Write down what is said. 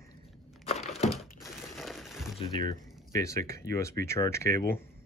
This is your basic USB charge cable.